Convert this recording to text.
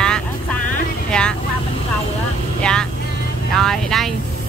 Dạ. Dạ. Qua bên cầu đó. Dạ. Rồi đây.